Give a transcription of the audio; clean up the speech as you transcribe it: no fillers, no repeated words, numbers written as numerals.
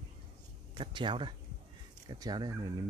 Cắt chéo đây. Cắt chéo đây để.